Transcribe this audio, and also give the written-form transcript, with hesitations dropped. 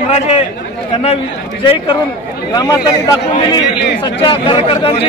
राजे यांना विजयी करून ग्रामस्थांनी दाखवून दिली सच्च्या कार्यकर्त्यांची.